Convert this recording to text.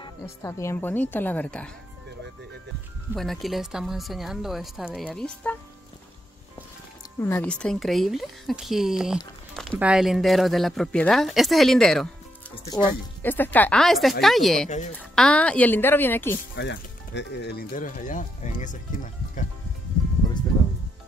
Está bien bonita, la verdad. Bueno, aquí les estamos enseñando esta bella vista. Una vista increíble. Aquí va el lindero de la propiedad. Este es el lindero. Este es calle. Este es calle. Ah, este es calle. Ah, y el lindero viene aquí. Allá. El lindero es allá, en esa esquina, acá. Por este lado.